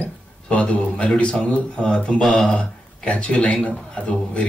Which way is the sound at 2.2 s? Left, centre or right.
Centre.